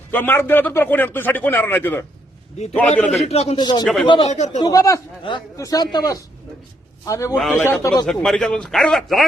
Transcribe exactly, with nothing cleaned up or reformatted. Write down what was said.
तुला मार्क दिला तर तुला कोण येणार? तुझ्यासाठी कोण येणार नाही तिथं? तुला दिलं तरी. टाकून त्याच्यावर. गप आहे. तू का बस, तू का बस, तू शांत बस. आम्ही बोलतो, शांत नालायका, तुला बस तू. झकमारीच्या काय रे, जा.